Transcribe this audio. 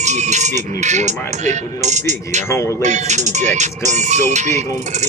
Get and stick me, bro. My paper, no biggie. I don't relate to them jackets. Guns so big on the thing.